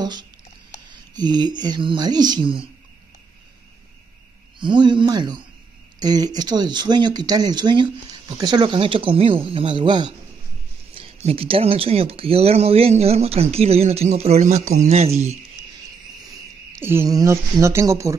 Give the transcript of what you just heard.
Y es malísimo, muy malo. Esto del sueño, quitarle el sueño, porque eso es lo que han hecho conmigo en la madrugada. Me quitaron el sueño porque yo duermo bien, yo duermo tranquilo, yo no tengo problemas con nadie. Y no tengo por